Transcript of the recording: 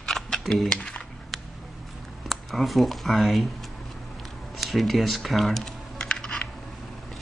The R4i 3DS card.